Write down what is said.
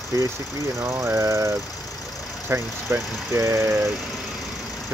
Basically, you know, time spent.